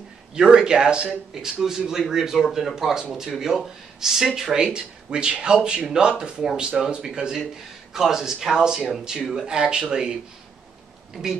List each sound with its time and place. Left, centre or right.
0.3 s speech: centre